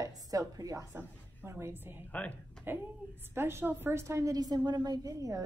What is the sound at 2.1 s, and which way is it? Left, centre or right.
Speech, centre.